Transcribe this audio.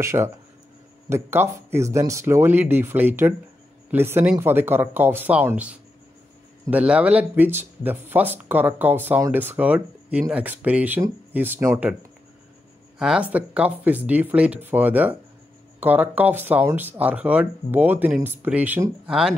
Pressure. The cuff is then slowly deflated, listening for the Korotkoff sounds. The level at which the first Korotkoff sound is heard in expiration is noted. As the cuff is deflated further, Korotkoff sounds are heard both in inspiration and